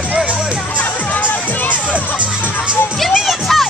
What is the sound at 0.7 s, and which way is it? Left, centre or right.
Music, left.